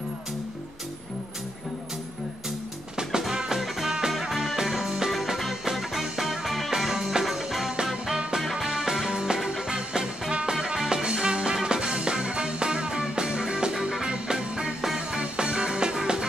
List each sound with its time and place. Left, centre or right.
3.0 s music: right
5.8 s music: centre
6.8 s music: centre
13.7 s music: centre
14.0 s music: right